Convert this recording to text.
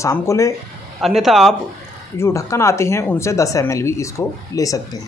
शाम को लें, अन्यथा आप जो ढक्कन आते हैं उनसे 10 ml भी इसको ले सकते हैं।